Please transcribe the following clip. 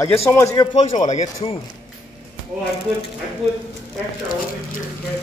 I get someone's earplugs or what? I get two. Oh, I put extra. I wasn't sure.